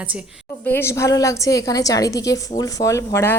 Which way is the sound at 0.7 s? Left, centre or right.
Centre.